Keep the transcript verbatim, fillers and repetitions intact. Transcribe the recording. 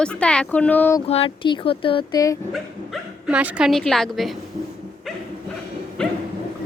অবস্থা, এখনও ঘর ঠিক হতে হতে মাসখানিক লাগবে।